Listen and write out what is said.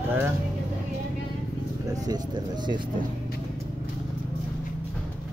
Resiste, resiste.